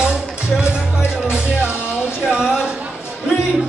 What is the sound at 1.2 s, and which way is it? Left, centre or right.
Music, right.